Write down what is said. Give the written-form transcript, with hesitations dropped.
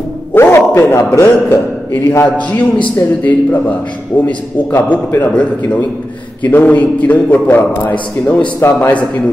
O Pena Branca, ele irradia o mistério dele para baixo. O caboclo Pena Branca que não incorpora mais, que não está mais aqui.